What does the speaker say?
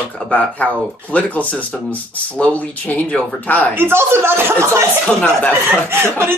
About how political systems slowly change over time. It's also not that It's also not that book. But